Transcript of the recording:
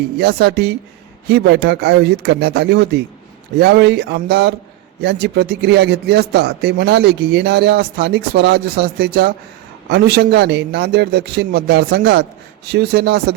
यासाठी ही बैठक आयोजित करण्यात आली होती. यावेळी आमदार यांची प्रतिक्रिया घेतली असता ते म्हणाले की, येणाऱ्या स्थानिक स्वराज्य संस्थेच्या अनुषंगाने नांदेड दक्षिण मतदारसंघात शिवसेना.